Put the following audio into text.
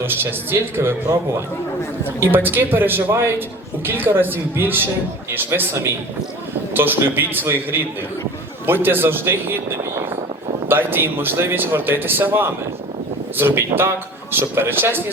Ще стільки випробувань. І батьки переживають у кілька разів більше, ніж ви самі. Тож любіть своїх рідних, будьте завжди гідними їх, дайте їм можливість гордитися вами. Зробіть так, щоб перечесні